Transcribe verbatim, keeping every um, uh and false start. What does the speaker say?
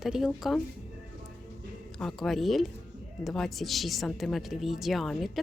Тарілка, акварель, двадцять шість сантиметрів її діаметр.